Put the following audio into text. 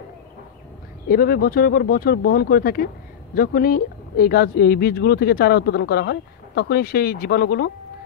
এভাবে বছরের পর বছর বহন করে থাকে। যখনই এই বীজগুলো থেকে চারা উৎপাদন করা হয় তখনই সেই জীবাণুগুলো।